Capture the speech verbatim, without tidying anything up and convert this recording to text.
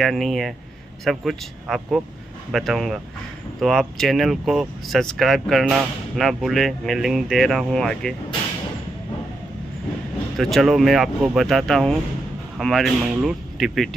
क्या नहीं है, सब कुछ आपको बताऊंगा। तो आप चैनल को सब्सक्राइब करना ना भूलें, मैं लिंक दे रहा हूं आगे। तो चलो मैं आपको बताता हूं हमारे मंगलूर T P T.